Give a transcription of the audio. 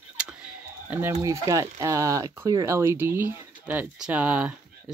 And then we've got a clear LED that is